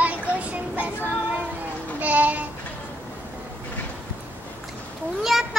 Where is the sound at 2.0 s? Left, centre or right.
Right.